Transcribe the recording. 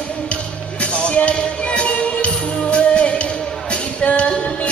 想你。